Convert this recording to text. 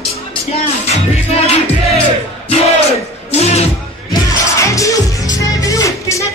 Yeah. Em 9, 3, 2, 1. É mil, cê viu que não é.